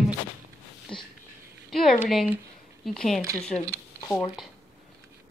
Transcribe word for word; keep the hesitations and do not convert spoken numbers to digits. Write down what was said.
Just do everything you can to support.